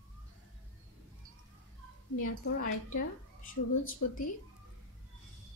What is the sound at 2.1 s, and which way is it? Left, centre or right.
Speech, left.